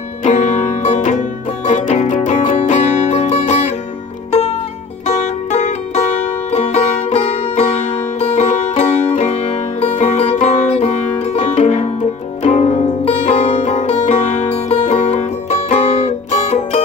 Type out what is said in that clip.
(no speech)